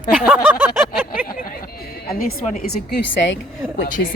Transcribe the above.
And this one is a goose egg, which is